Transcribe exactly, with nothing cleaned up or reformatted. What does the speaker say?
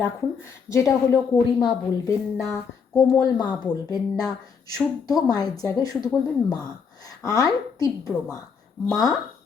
রাখুন, যেটা হলো করিমা বলবেন না, কোমল মা বলবেন না, শুদ্ধ মায়ের জায়গায় শুধু বলবেন মা, আর তীব্র মা, মা।